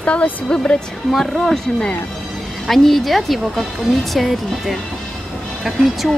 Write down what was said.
Осталось выбрать мороженое. Они едят его как метеориты. Как метеоры.